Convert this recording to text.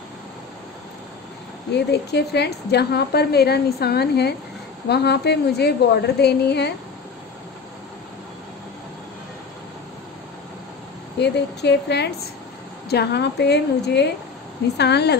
ये देखिए फ्रेंड्स, जहाँ पर मेरा निशान है वहाँ पे मुझे बॉर्डर देनी है। ये देखिए फ्रेंड्स, जहाँ पे मुझे निशान लगा।